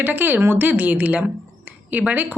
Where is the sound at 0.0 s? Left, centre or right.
Right.